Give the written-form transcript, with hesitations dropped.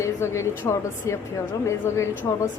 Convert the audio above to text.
Ezogelin çorbası yapıyorum. Ezogelin çorbası.